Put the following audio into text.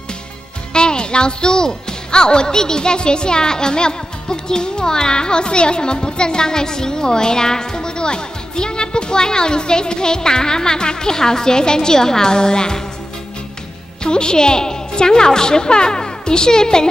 哎，老师，哦，我弟弟在学校啊，有没有不听话啦，或是有什么不正当的行为啦，对不对？只要他不乖哦，你随时可以打他、骂他，好学生就好了啦。同学，讲老实话，你是本。